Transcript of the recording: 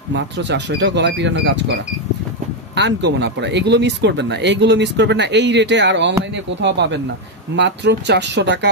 মাত্র 400। এটাও গলায় পিটানো কাজ করা, আনকমন আপনারা এগুলো মিস করবেন না, এগুলো মিস করবেন না। এই রেটে আর অনলাইনে কোথাও পাবেন না। মাত্র 400 টাকা।